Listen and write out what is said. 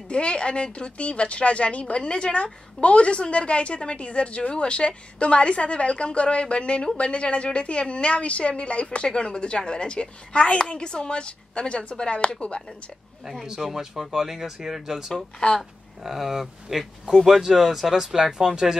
ધ્યેય અને ધ્રુતિ વછરાજાની બંને જણા બહુ જ સુંદર ગાય છે. તમે ટીઝર જોયું હશે, તો મારી સાથે welcome કરો એ બંનેનું. બંને જણા જોડેથી એમના વિશે, એમની લાઈફ વિશે ઘણું બધું જાણવાના છીએ. Hi, thank you so much, તમે જલસો પર આવે છો, ખૂબ આનંદ છે. Thank you so much for calling us here at Jalso. એક ખૂબ જ સરસ પ્લેટફોર્મ છે.